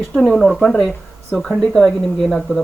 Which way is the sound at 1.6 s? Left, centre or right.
Centre.